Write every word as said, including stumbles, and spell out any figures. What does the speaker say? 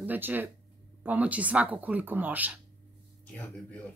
Da će pomoći svako koliko može. Ja bi bio.